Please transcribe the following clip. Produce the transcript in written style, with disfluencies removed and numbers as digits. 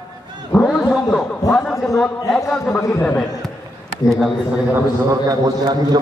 ᱜᱳᱞ ᱡᱚᱢ ᱫᱚ ᱯᱷᱟᱭᱱᱟᱞ ᱠᱮ ᱫᱚ ᱮᱠᱟᱞ ᱛᱮ ᱵᱟᱹᱠᱤᱱ ᱨᱮᱵᱮᱱ᱾ ᱮᱠᱟᱞ ᱜᱮ ᱥᱟᱹᱨᱤ ᱠᱟᱛᱷᱟ ᱵᱤᱱ ᱥᱚᱫᱚᱨ ᱠᱮᱜᱼᱟ ᱠᱳᱪ᱾ ᱟᱹᱰᱤ।